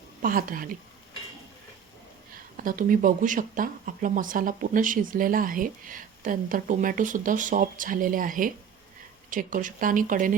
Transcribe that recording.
पाहत राहिली. आता तुम्ही बघू शकता, आपला मसाला पूर्ण शिजलेला आहे. त्यानंतर टोमॅटोसुद्धा सॉफ्ट झालेले आहे, चेक करू शकता. आणि कडेने.